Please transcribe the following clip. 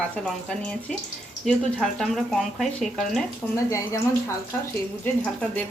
কাঁচা লঙ্কা নিয়েছি। যেহেতু ঝালটা আমরা কম খাই সেই কারণে তোমরা যাই যেমন ঝাল খাও সেই বুঝে ঝালটা দেবে।